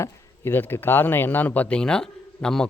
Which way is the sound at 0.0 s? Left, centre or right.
Left.